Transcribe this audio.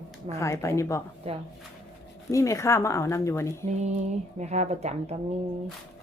ขายไปนี่บ่ จ้ะ มีแม่ค้ามาเอานำอยู่บ่นี่ มีแม่ค้าประจำก็มี